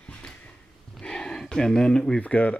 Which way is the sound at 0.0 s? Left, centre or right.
Left.